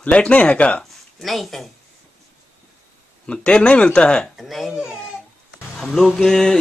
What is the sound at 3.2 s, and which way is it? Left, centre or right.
Speech, left.